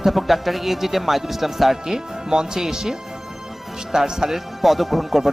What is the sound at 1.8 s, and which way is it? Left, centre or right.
Speech, right.